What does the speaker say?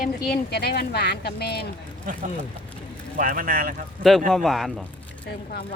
มกินจะได้หวานๆกับแมง หวานมานานแล้วครับ เติมความหวานเหรอ เติมความ